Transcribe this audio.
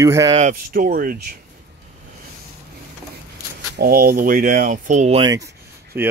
You have storage all the way down, full length. So you